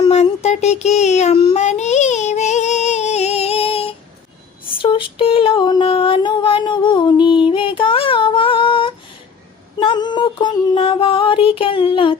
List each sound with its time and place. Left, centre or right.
0.1 s child singing: left
4.8 s female singing: left
9.8 s a sound: centre